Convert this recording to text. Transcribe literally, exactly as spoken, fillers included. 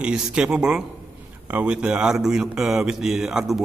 Is capable uh, with the Arduino, uh, with the Arduboy.